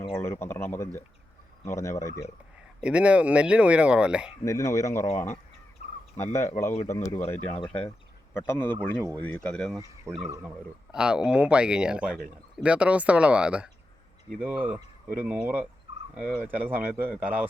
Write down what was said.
ഉള്ളൊരു 1255 എന്ന് പറഞ്ഞ വെറൈറ്റി അത്. ഇതിന് നെല്ലിന് ഉയരം കുറവല്ലേ? നെല്ലിന് ഉയരം കുറവാണ്. നല്ല വിളവ് കിട്ടുന്ന ഒരു വെറൈറ്റിയാണ്. പക്ഷേ പെട്ടെന്ന് ഇത് പൊഴിഞ്ഞു പോകും. ഈ കതിരെന്ന് പൊഴിഞ്ഞു പോകും നമ്മളൊരു മൂപ്പായി കഴിഞ്ഞാൽ. മൂപ്പായി കഴിഞ്ഞാൽ. ഇത് എത്ര ദിവസത്തെ വിളവാണ് ഇത്? ഇത് ഒരു 100, ചില സമയത്ത് കാലാവസ്ഥ.